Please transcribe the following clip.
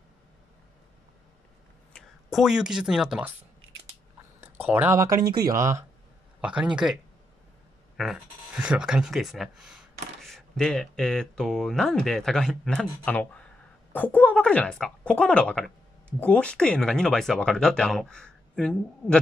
こういう記述になってます。これは分かりにくいよな。分かりにくい。うん。分かりにくいですね。で、なんで互い、ここは分かるじゃないですか。ここはまだ分かる。5-m が2の倍数は分かる。だって。